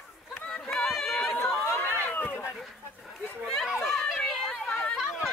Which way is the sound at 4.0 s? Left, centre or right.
Centre.